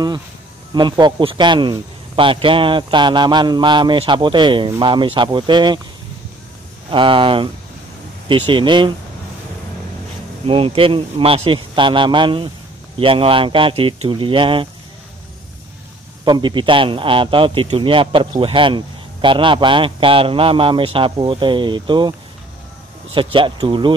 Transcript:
Memfokuskan pada tanaman mame sapote. Mame sapote di sini mungkin masih tanaman yang langka di dunia pembibitan atau di dunia perbuahan. Karena apa? Karena mame sapote itu sejak dulu.